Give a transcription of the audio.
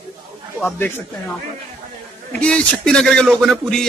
तो आप देख सकते हैं यहाँ पर देखिए शक्तिनगर के लोगों ने पूरी।